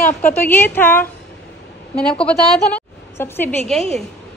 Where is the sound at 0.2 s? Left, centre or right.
Centre.